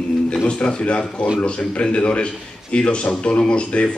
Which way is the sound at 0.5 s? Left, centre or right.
Left.